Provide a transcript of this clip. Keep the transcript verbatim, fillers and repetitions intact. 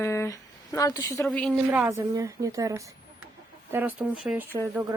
No ale to się zrobi innym razem, nie? Nie teraz. Teraz to muszę jeszcze dograć.